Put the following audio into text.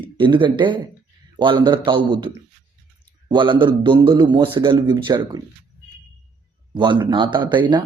ఎందుకంటే వాళ్ళందరూ తాగుబోతులు, వాళ్ళందరూ దొంగలు, మోసగాళ్ళు, వ్యభిచారకులు. వాళ్ళు నా తాత అయినా.